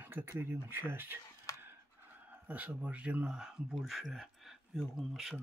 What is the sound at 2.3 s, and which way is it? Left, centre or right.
A man's voice, right.